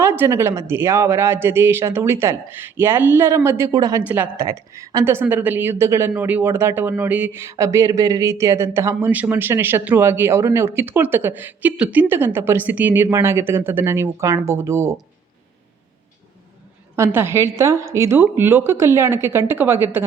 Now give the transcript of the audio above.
ಜನಗಳ ಮಧ್ಯೆ, ಯಾವ ರಾಜ್ಯ ದೇಶ ಅಂತ ಉಳಿತಾ ಇಲ್ಲ, ಎಲ್ಲರ ಮಧ್ಯೆ ಕೂಡ ಹಂಚಲಾಗ್ತಾ ಇದೆ. ಅಂಥ ಸಂದರ್ಭದಲ್ಲಿ ಯುದ್ಧಗಳನ್ನು ನೋಡಿ, ಹೊಡೆದಾಟವನ್ನು ನೋಡಿ, ಬೇರೆ ಬೇರೆ ರೀತಿಯಾದಂತಹ ಮನುಷ್ಯ ಮನುಷ್ಯನೇ ಶತ್ರುವಾಗಿ ಅವರನ್ನೇ ಅವ್ರು ಕಿತ್ತು ತಿಂತಕ್ಕಂಥ ಪರಿಸ್ಥಿತಿ ನಿರ್ಮಾಣ ಆಗಿರ್ತಕ್ಕಂಥದ್ದನ್ನು ನೀವು ಕಾಣಬಹುದು ಅಂತ ಹೇಳ್ತಾ, ಇದು ಲೋಕ ಕಲ್ಯಾಣಕ್ಕೆ ಕಂಟಕವಾಗಿರ್ತಕ್ಕಂಥ.